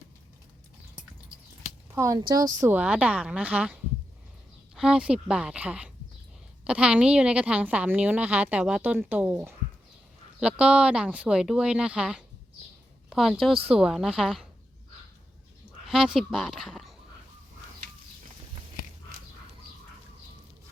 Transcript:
พรเจ้าสัวด่างนะคะ50 บาทค่ะ กระถางนี้อยู่ในกระถาง3 นิ้วนะคะ แต่ว่าต้นโต แล้วก็ด่างสวยด้วยนะคะ พรเจ้าสัวนะคะ50 บาทค่ะ